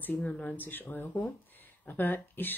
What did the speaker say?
97 Euro. Aber ich